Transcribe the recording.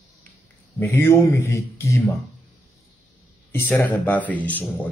Mixi yo mixi kima, i sɛrɛxɛ bafe yi sɔnxɔri.